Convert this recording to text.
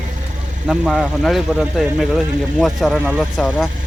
ನಮ್ಮ ಹೊನ್ನಾಳಿ ಬರುವಂಥ ಎಮ್ಮೆಗಳು ಹೀಗೆ 30,000, 40,000.